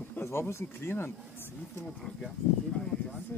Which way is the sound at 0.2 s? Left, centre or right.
Left.